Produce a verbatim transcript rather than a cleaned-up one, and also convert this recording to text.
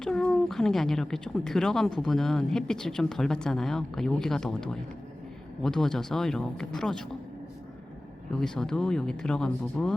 쭈룩 하는 게 아니라 이렇게 조금 들어간 부분은 햇빛을 좀 덜 받잖아요. 그러니까 여기가 더 어두워야 돼. 어두워져서 이렇게 풀어주고, 여기서도 여기 들어간 부분.